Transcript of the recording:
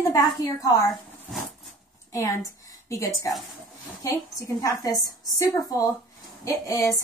In the back of your car and be good to go. Okay, so you can pack this super full. It is